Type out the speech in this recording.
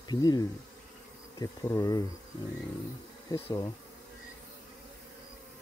비닐 개포를 해서.